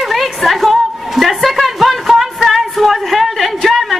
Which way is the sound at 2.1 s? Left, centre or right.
Centre.